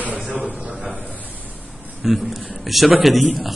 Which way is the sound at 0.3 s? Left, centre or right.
Right.